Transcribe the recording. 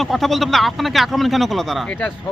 কথা বলতে পারলে আপনাকে আক্রমণ কেন করলো তারা? এটা।